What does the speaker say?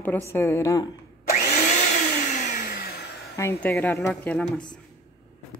Proceder a integrarlo aquí a la masa.